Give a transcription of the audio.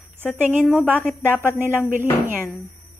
Sa tingin mo, bakit dapat nilang bilhin yan?